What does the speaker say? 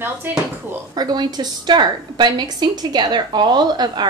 Melted and cool. We're going to start by mixing together all of our